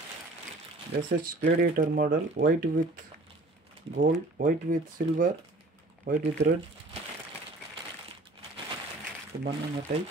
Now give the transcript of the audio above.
SH Gladiator model, white with gold, white with silver, white with red, banana type.